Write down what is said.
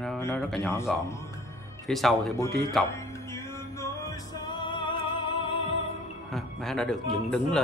Nó rất là nhỏ gọn. Phía sau thì bố trí cọc. Máng đã được dựng đứng lên.